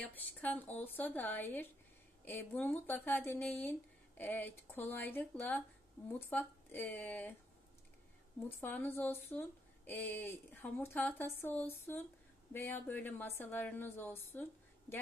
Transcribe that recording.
Yapışkan olsa dair bunu mutlaka deneyin. Kolaylıkla mutfağınız olsun, hamur tahtası olsun veya böyle masalarınız olsun.